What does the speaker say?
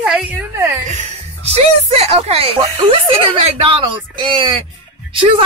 Hating that. She said, okay, we sitting at McDonald's and she was